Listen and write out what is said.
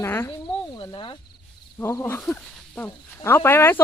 นะ มีมุ้งอะนะ โอ้โห เอาไปไว้